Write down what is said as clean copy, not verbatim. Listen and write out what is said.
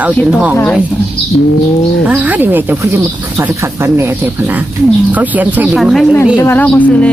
เอาจนห้องเลย โอ้ อ้าดิแม่เจ้าคือจะมาฝันขัดฝันแหน่แท้พะนะเขาเขียนใส่บิล ฝัน มาให้เลย แม่นๆแต่ว่าเราบ่ซื้อเล